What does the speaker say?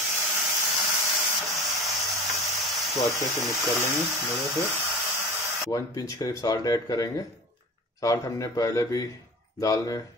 तो अच्छे से मिक्स कर लेंगे बढ़िया से। 1 पिंच करीब साल्ट ऐड करेंगे। साल्ट हमने पहले भी दाल में।